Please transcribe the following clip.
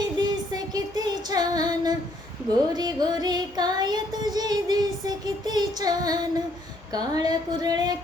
दिसे किती छान, गोरी गोरी काय तुझी दिसे किती छान, काळ्या कुरळ्या.